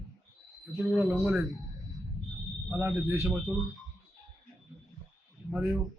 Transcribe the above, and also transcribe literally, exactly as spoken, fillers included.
ఎప్పుడు కూడా లొంగలేదు. అలాంటి దేశభక్తుడు మరియు.